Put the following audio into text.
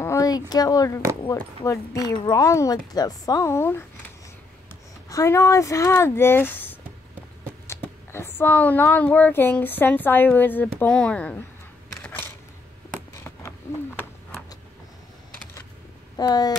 Really get what would be wrong with the phone. I know I've had this phone non-working since I was born. But